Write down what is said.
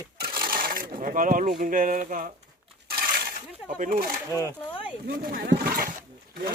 แล้วก็เอาลูกหนึ่งเลยแล้วก็ เอาไปนู่นเออ เลย นู่นตรงไหนนะ